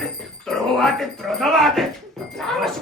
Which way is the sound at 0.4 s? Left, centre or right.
Centre.